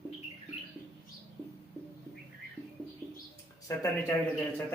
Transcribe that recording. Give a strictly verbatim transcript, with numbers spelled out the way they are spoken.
સત્તરની ચાવી લગાવી. સત્તર.